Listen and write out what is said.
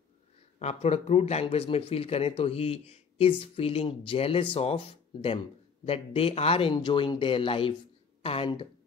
आप थोड़ा crude language में feel करें तो he is feeling jealous of them, that they are enjoying their life and